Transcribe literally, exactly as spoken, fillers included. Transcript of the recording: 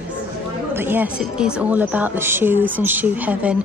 But yes, it is all about the shoes and Shoe Heaven.